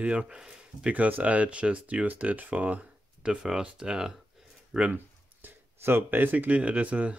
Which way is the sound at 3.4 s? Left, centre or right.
Centre.